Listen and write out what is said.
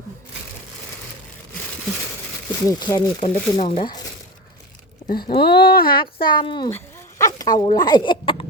คลิปนี้แค่นี้ก่อนเด้อพี่น้องเด้อ โอ้หักซ้ำ เข่าไหล